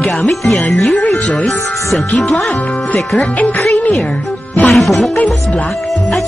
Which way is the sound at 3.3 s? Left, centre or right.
Left.